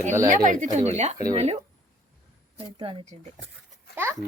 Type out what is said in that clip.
എല്ലാം പഴുത്തിട്ടൊന്നുമില്ല, എന്നാലും പഴുത്ത് വന്നിട്ടുണ്ട്.